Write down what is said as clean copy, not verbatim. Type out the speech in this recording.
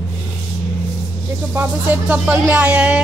देखो बाबू सेठ चप्पल में आया है।